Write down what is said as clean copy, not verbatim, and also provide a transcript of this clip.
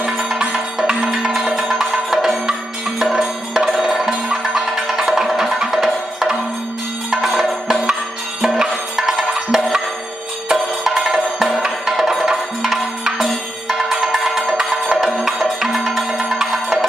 (no speech)